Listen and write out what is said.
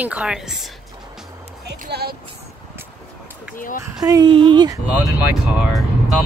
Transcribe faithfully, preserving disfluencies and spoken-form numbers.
Cars. Hey vlogs. Hi. Alone in my car. Um,